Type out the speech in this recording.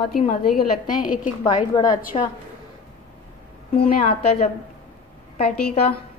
बहुत ही मज़े के लगते हैं, एक एक बाइट बड़ा अच्छा मुंह में आता है जब पैटी का।